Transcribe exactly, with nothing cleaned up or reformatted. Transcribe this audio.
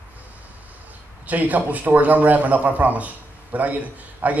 I'll tell you a couple of stories. I'm wrapping up, I promise. But I get I get.